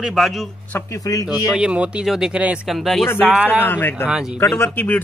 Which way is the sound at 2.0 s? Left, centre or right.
Centre.